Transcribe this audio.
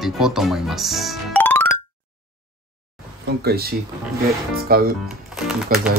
ていこうと思います。今回飼育で使う床材。